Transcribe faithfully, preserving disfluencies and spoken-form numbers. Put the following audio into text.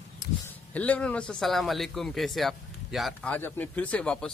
Hello everyone, अस्सलाम वालेकुम, कैसे आप यार? आज अपने फिर से वापस।